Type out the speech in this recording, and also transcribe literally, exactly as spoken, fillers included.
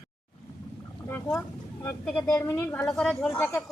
দেখো, এক থেকে দেড় মিনিট ভালো করে ঝোলটাকে।